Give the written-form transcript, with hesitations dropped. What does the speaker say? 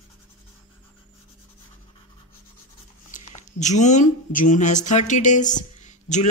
June has 30 days. July.